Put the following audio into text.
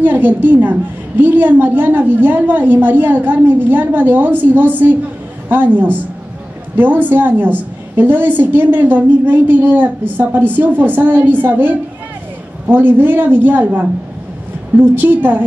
Argentina, Lilian Mariana Villalba y María del Carmen Villalba, de 11 y 12 años. De 11 años. El 2 de septiembre del 2020, y la desaparición forzada de Elizabeth Olivera Villalba, Luchita.